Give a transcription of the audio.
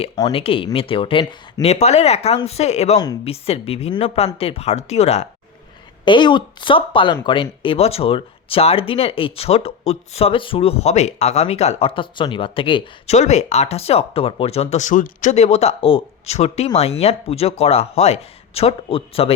অনেকেই মেতে ওঠেন। নেপালের একাংশে এবং বিশ্বের বিভিন্ন প্রান্তের ভারতীয়রা এই উৎসব পালন করেন। এবছর 4 দিনের এই ছট উৎসবে শুরু হবে আগামীকাল অর্থাৎ শনিবার থেকে, চলবে 28শে অক্টোবর পর্যন্ত। সূর্য দেবতা ও ছটি মাইয়ার পুজো করা হয় ছট উৎসবে।